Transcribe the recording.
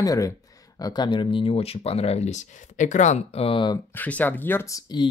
Камеры мне не очень понравились. Экран 60 Гц, и